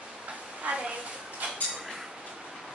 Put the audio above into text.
Hi, babe.